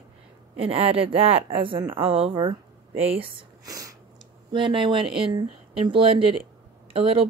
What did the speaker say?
and added that as an all-over base. Then I went in and blended a little